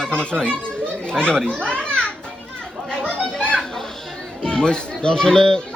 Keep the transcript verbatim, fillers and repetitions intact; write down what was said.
সমস্যা নাই, খাইতে পারি। মহিষ। তো আসলে।